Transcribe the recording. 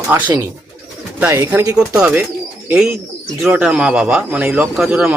আসেনি। তাই এখানে কি করতে হবে, এই জোড়াটার মা বাবা, মানে এই লক্কা জোড়ার মা।